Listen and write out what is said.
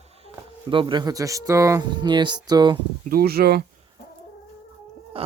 Dobre, chociaż to nie jest to dużo.